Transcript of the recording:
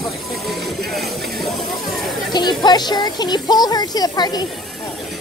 Can you push her? Can you pull her to the parking?